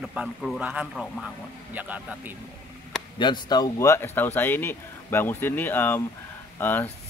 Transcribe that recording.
Depan Kelurahan Rawamangun, Jakarta Timur. Dan setahu saya ini Bang Mustin ini.